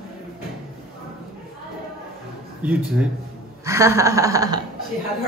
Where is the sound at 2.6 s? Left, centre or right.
Centre.